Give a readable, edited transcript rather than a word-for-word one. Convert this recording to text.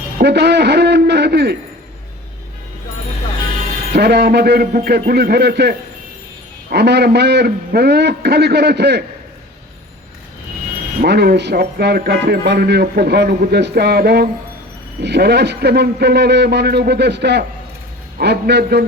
কোথায় হারুন মেহেদী? যারা আমাদের বুকে গুলি ধরেছে, আমার মায়ের বুক খালি করেছে। মানুষ আপনার কাছে মাননীয় প্রধান উপদেষ্টা এবং স্বরাষ্ট্র মন্ত্রণালয়ের মাননীয় উপদেষ্টা, আপনি একজন।